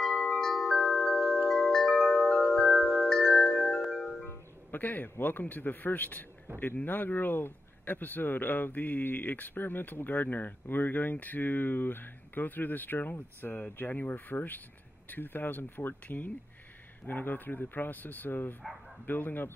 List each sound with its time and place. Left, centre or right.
0.0 s chime: centre
1.5 s wind chime: centre
2.5 s music: centre
3.1 s wind chime: centre
3.4 s chime: centre
4.3 s music: left
5.2 s speech: left